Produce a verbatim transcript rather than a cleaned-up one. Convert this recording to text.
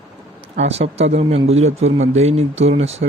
આ સપ્તાહ દરમિયાન ગુજરાતભરમાં દૈનિક ધોરણે.